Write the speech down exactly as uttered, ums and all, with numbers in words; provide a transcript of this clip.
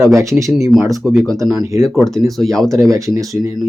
Vaccination ನೀವು ಮಾಡಿಸ್ಕೋಬೇಕು ಅಂತ ನಾನು ಹೇಳಿಕೊಡ್ತೀನಿ. ಸೊ ಯಾವ ಥರ ವ್ಯಾಕ್ಸಿನೇಷನ್ ಏನು.